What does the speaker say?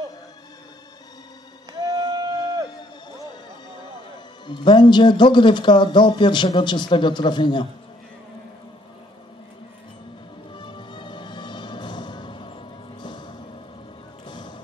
Będzie dogrywka do pierwszego czystego trafienia.